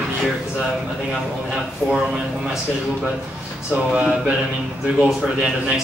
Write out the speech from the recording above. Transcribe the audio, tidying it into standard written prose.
The year, because I think I only have four on my schedule, but I mean, the goal for the end of next